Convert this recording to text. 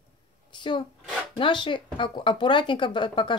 Все, наши аккуратненько пока.